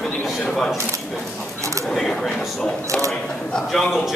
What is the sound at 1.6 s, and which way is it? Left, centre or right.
Single-lens reflex camera, right.